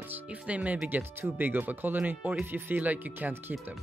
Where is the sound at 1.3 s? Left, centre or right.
Right.